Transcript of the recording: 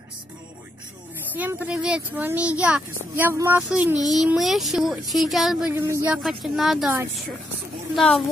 Всем привет, с вами я. Я в машине, и мы сейчас будем ехать на дачу. Да.